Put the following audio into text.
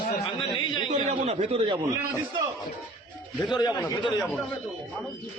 अंदर नहीं जाएंगे। ভেতরে যাবো না, ভেতরে যাবো না, ভেতরে যাবো না, ভেতরে যাবো না।